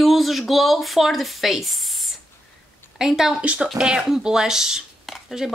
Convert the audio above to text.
Usos Glow for the Face. Então, isto é um blush.